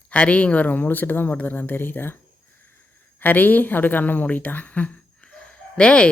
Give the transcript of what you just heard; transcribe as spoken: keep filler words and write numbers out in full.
ஹரி இங்கே வருங்க, முழிச்சிட்டு தான் படுத்துருக்கான், தெரியுதா? ஹரி அப்படி கண்ணை மூடிட்டான். டேய்.